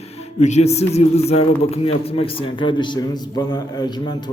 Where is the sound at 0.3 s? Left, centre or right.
Left.